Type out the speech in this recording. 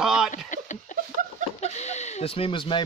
Hot. This meme was made.